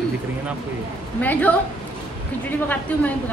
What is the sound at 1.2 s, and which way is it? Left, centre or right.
Speech, centre.